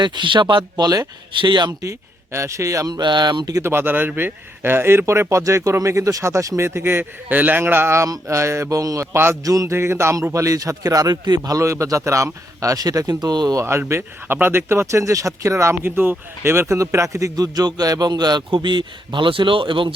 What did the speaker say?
খিসাপাত বলে সেই আমটি, কিন্তু বাজার আসবে। এরপরে পর্যায়ক্রমে কিন্তু 27 মে থেকে ল্যাংড়া আম এবং 5 জুন থেকে কিন্তু আমরুপালি সাতক্ষীরার আরও একটি ভালো জাতের আম সেটা কিন্তু আসবে। আপনারা দেখতে পাচ্ছেন যে সাতক্ষীরার আম কিন্তু এবার কিন্তু প্রাকৃতিক দুর্যোগ এবং খুবই ভালো ছিল এবং।